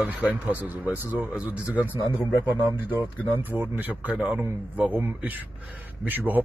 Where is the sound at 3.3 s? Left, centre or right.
Right.